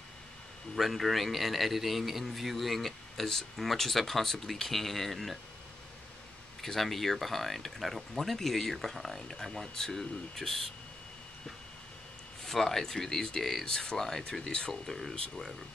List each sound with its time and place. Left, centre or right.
0.7 s a man's voice: centre
6.6 s a man's voice: centre
12.4 s a man's voice: centre
13.7 s speech: centre